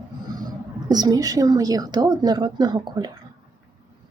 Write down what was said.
Змішуємо їх до однородного кольору.